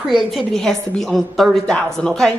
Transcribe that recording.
Creativity has to be on 30,000, okay?